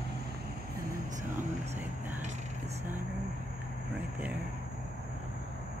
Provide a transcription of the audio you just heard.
And then so I'm going to say that is Saturn right there.